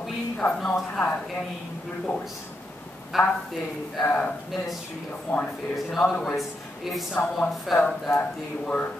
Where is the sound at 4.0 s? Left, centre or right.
Left.